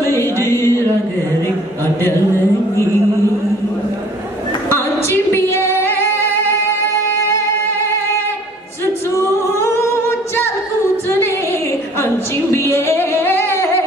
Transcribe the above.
ምድር አገሬ አንድ ያለኝ አንቺን ብዬ ስንቱን ቻልኩት እኔ አንቺን ብዬ።